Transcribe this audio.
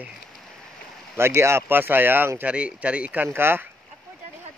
Lagi apa sayang? Cari ikan kah? Aku cari.